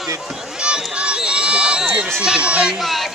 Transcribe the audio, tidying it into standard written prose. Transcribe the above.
Did you ever see the U?